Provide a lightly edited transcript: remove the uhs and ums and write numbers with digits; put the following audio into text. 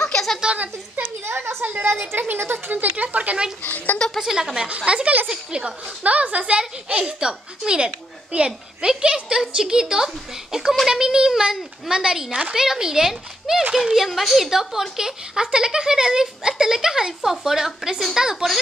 Que hacer todo rápido. Este video no saldrá de 3 minutos 33 porque no hay tanto espacio en la cámara. Así que les explico. Vamos a hacer esto. Miren, bien. ¿Ven que esto es chiquito? Es como una mini mandarina. Pero miren, miren que es bien bajito porque hasta la caja de fósforos presentado por